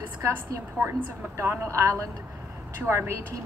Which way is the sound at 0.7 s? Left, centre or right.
Right.